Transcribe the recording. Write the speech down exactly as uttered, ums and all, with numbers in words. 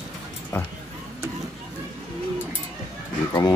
Ah. Kamu.